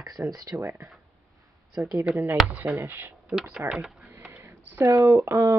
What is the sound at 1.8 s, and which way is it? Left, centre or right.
Speech, right.